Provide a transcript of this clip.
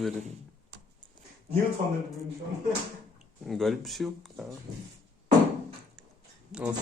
Verelim. Niye utandırdın beni şu an? Garip bir şey yok ya. Olsun.